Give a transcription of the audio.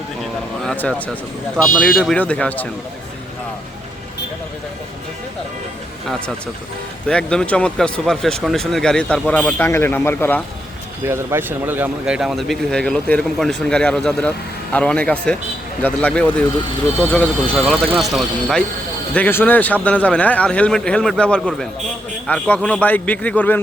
ও, আচ্ছা, তো আপনার ইউটিউব ভিডিও দেখে আসছেন। আচ্ছা, তো একদমই চমৎকার সুপার ফ্রেশ কন্ডিশনের গাড়ি, তারপর আবার টাঙ্গাইলের নাম্বার করা, 2022-এর মডেল গাড়িটা আমাদের বিক্রি হয়ে গেল। তো এরকম কন্ডিশন গাড়ি আরও যাদের আরও অনেক আছে, যাদের লাগবে ওদের দ্রুত যোগাযোগ করুন। সবাই ভালো থাকবেন, আসসালামু আলাইকুম। ভাই দেখে শুনে সাবধানে যাবেন, হ্যাঁ, আর হেলমেট ব্যবহার করবেন, আর কখনো বাইক বিক্রি করবেন।